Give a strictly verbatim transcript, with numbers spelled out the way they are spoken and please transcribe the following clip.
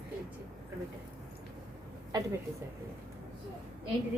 అటు పెట్టేసారు. ఏంటిది?